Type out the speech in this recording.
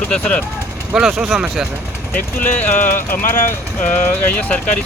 દશરથ. બોલો, શું સમસ્યા છે? એકચ્યુઅલી અમારા અહીંયા સરકારી